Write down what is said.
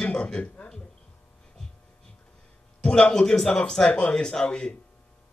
M pa fè. Pou l ap montre m sa m ap sa e pa anyen sa yo ye.